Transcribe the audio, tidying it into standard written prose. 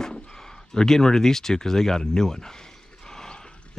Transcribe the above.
They're getting rid of these two because they got a new one.